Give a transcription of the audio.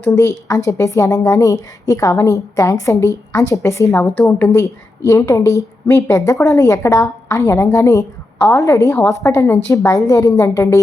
అని చెప్పేసి అనగానే ఇక అవని thanks అండి అని చెప్పేసి నవ్వుతూ ఉంటుంది. ఏంటండి మీ పెద్ద కొడలు ఎక్కడా అని అనగానే ఆల్రెడీ హాస్పిటల్ నుంచి బయలుదేరిందంటండి.